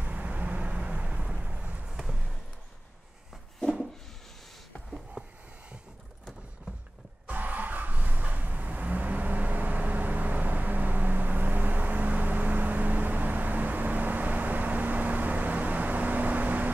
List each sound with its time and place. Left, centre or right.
0.0 s vehicle: right
1.9 s basketball bounce: centre
5.2 s a sound: right
7.2 s vehicle: right